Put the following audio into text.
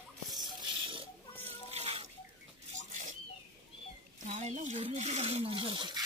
காலையில 1 லிட்டர் கறந்த மாதிரி தான் இருக்கும்.